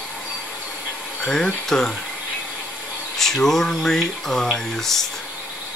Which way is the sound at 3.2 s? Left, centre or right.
Centre.